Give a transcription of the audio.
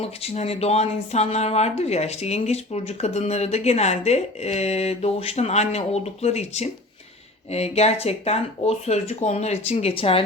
Için hani doğan insanlar vardır ya, işte Yengeç burcu kadınları da genelde doğuştan anne oldukları için gerçekten o sözcük onlar için geçerli.